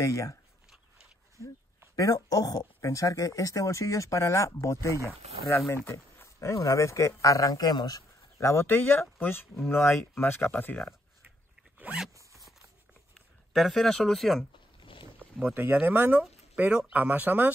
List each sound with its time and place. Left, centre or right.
0.0 s speech: left
2.0 s speech: left
8.4 s speech: left
11.9 s zipper: right
13.5 s speech: centre
15.5 s speech: right